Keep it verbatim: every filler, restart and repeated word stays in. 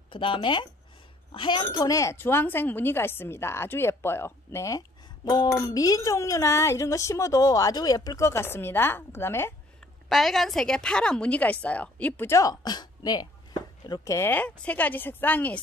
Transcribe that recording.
그 다음에 하얀 톤에 주황색 무늬가 있습니다. 아주 예뻐요. 네. 뭐 미인 종류나 이런 거 심어도 아주 예쁠 것 같습니다. 그 다음에 빨간색에 파란 무늬가 있어요. 이쁘죠? 네. 이렇게 세 가지 색상이